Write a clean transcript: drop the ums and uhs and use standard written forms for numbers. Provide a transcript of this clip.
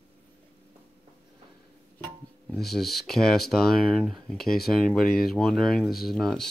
This is cast iron, in case anybody is wondering. This is not